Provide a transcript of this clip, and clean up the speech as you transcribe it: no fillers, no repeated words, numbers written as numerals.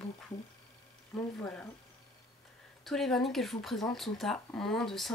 Beaucoup. Donc voilà. Tous les vernis que je vous présente sont à moins de 5